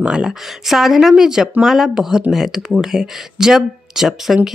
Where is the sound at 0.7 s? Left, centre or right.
Centre.